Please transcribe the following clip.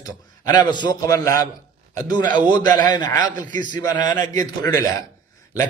Anaaba soo qaban lahaaba. Hadduuna awooddaa lahayna, caaqilkiisii baan anaa geed ku xidhi lahaa.